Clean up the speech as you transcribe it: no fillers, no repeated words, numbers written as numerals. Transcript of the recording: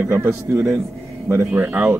Pick up a student, but if we're out,